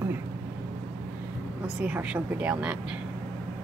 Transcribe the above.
We'll see how she'll go down that.